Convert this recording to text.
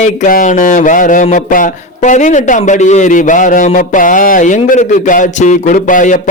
காண வாரோமப்பா, 18ஆம் படி ஏறி வாரோமப்பா, எங்களுக்கு காட்சி கொடுப்பாயப்பா.